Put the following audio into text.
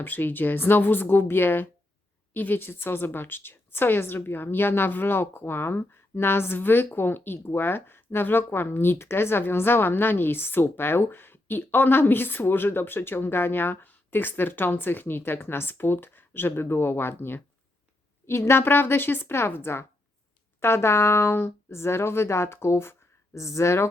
Przyjdzie, znowu zgubię. I wiecie co? Zobaczcie, co ja zrobiłam. Ja nawlokłam na zwykłą igłę, nawlokłam nitkę, zawiązałam na niej supeł i ona mi służy do przeciągania tych sterczących nitek na spód, żeby było ładnie. I naprawdę się sprawdza. Tada! Zero wydatków, zero.